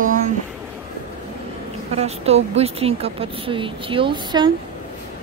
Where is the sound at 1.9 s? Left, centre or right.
Right.